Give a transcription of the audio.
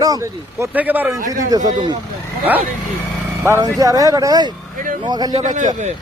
কোথেকে 12 ইঞ্চি দিতেছো তুমি? হ্যাঁ, 12 ইঞ্চি। আরে বেটা, এই নোয়াখালী বাচ্চা।